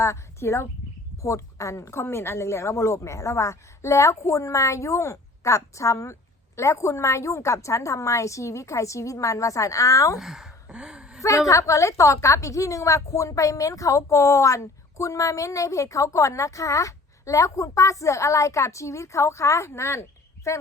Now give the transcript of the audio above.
ที่เราโพสต์อันคอมเมนต์อันแรกๆเราบ่ลบแหมแล้วว่า แล้วคุณมายุ่งกับฉัน และคุณมายุ่งกับฉันทำไมชีวิตใครชีวิตมันวาสันเอา แฟนคลับก็เลยตอบกลับอีกที่นึงว่าคุณไปเม้นเขาก่อน คุณมาเม้นในเพจเขาก่อนนะคะ แล้วคุณป้าเสือกอะไรกับชีวิตเขาคะนั่น แฟน